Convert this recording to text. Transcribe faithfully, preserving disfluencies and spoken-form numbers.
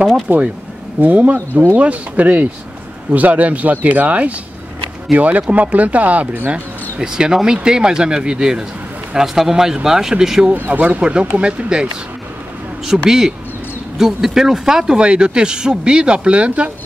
Um apoio. Uma, duas, três. Os arames laterais. E olha como a planta abre, né? Esse ano eu aumentei mais as minhas videiras. Elas estavam mais baixas, deixei agora o cordão com um metro e dez. Subi. Do, de, pelo fato, vai, de eu ter subido a planta,